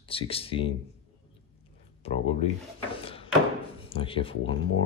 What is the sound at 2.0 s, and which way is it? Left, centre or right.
Speech, centre.